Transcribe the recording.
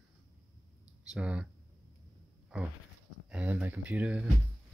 So, oh, and my computer.